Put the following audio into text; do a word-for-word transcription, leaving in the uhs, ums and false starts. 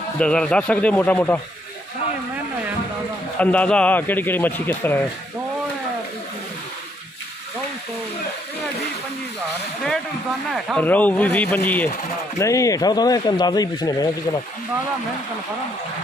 ज़रा दस सकते हो मोटा मोटा अंदाज़ा? हाँ, केड़ी केड़ी मच्छी किस तरह है? दो सौ बीस पंजी हजार रेट रोजाना। रोहू भी बीस पंजी है। नहीं, हेठा तो ना एक अंदाज़ा ही पूछने पे। अंदाज़ा मैं कन्फर्म।